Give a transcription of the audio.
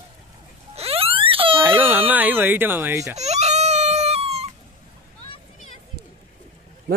ଆଇବ ମାମା, ଆଇବ, ଏଇଟା ମାମା, ଏଇଟା।